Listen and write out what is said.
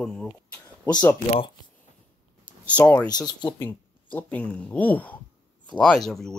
What's up, y'all? Sorry, it's just flipping, ooh, flies everywhere.